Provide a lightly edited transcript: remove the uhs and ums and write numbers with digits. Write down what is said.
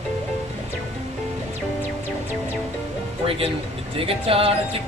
Friggin' Digatron.